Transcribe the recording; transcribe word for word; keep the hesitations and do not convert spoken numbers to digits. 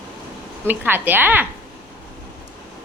मी खाते हा.